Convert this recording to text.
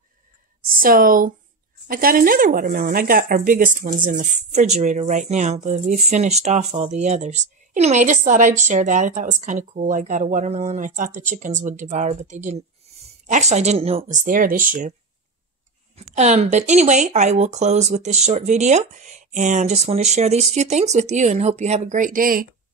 So I got another watermelon. I got our biggest ones in the refrigerator right now, but we've finished off all the others. Anyway, I just thought I'd share that. I thought it was kind of cool. I got a watermelon. I thought the chickens would devour, but they didn't. Actually, I didn't know it was there this year. But anyway, I will close with this short video and just want to share these few things with you and hope you have a great day.